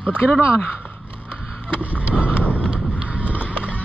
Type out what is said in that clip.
Let's get it on.